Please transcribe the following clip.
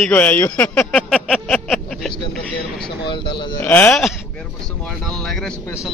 ठीक होया यू। अभी इसके अंदर गियर बक्सा में ऑयल डाला जा रहा है। गियर बक्सा में ऑयल डालने लग रहा है स्पेशल।